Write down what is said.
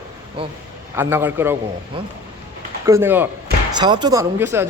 안 나갈 거라고. 어? 그래서 내가 사업자도 안 옮겼어야지.